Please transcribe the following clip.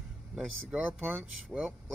Nice cigar punch. Well,